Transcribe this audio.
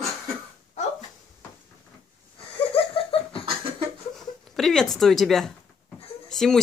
Приветствую тебя, Симусь.